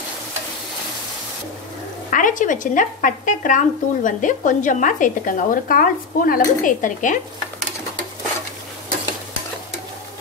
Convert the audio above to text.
அரைச்சி வச்சிருந்த பட்டை கிராம் தூள் வந்து கொஞ்சமாக சேர்த்துக்கோங்க. ஒரு 1/4 ஸ்பூன் அளவு சேர்த்துருக்கேன்.